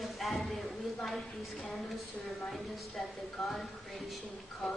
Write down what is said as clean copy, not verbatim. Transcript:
Of Advent, we light these candles to remind us that the God of creation calls.